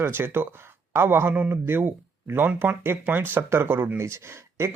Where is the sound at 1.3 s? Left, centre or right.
Right.